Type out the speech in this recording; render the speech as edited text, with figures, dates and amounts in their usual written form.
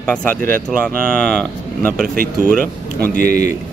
Passar direto lá na prefeitura, onde